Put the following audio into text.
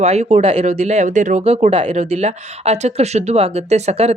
ವಾಯು ಕೂಡ ಇರೋದಿಲ್ಲ, ಯಾವುದೇ ರೋಗ ಕೂಡ ಇರೋದಿಲ್ಲ. ಆ ಚಕ್ರ ಶುದ್ಧವಾಗುತ್ತೆ. ಸಕಾರಾತ್ಮಕ.